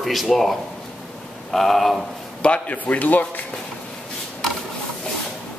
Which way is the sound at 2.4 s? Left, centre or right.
Left.